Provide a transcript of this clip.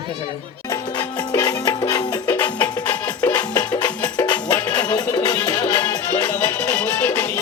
वाटलं होतं तुम्ही या, मला वाटलं होतं तुम्ही.